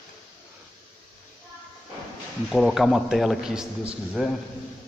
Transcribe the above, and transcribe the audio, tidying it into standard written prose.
Vamos colocar uma tela aqui, se Deus quiser.